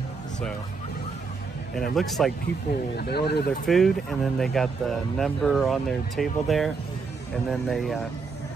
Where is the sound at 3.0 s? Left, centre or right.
Left.